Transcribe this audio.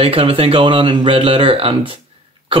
Kind of a thing going on in red letter, and a couple